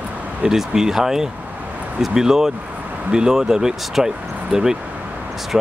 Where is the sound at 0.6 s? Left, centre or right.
Centre.